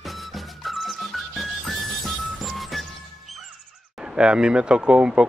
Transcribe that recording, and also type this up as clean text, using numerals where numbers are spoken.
A mí me tocó un poco.